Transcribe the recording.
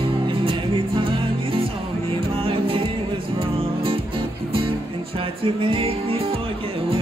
And every time you told me my pain was wrong and tried to make me forget.